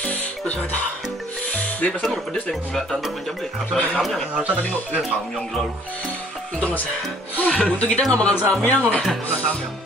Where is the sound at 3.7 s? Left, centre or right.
Left.